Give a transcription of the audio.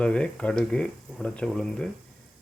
கூடவே கடுகு, உடச்ச உளுந்து.